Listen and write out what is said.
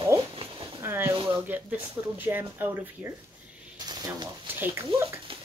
I will get this little gem out of here and we'll take a look.